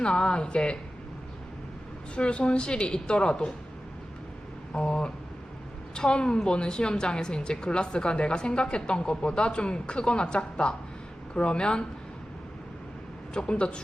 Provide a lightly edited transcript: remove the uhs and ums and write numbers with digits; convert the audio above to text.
나 이게 술 손실이 있더라도 처음 보는 시험장에서 이제 글라스가 내가 생각했던 것보다 좀 크거나 작다 그러면 조금 더.